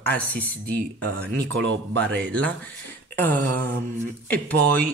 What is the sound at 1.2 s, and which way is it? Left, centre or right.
Speech, right.